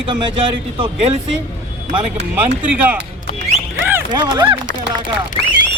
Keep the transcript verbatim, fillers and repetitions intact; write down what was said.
మెజారిటీతో గెలిచి మనకి మంత్రిగా సేవలు అందించేలాగా.